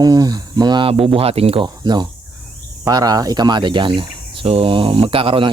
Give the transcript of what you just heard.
Mga bubuhatin ko, no, para ikamada dyan. So magkakaroon ng